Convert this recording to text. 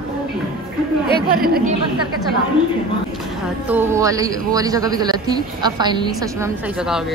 एक बार ये बंद करके चला। हाँ, तो वो वाली जगह भी गलत थी। अब फाइनली सच में हम सही जगह आ गए।